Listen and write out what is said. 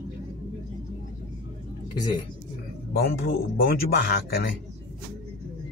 Quer dizer, bom de barraca, né?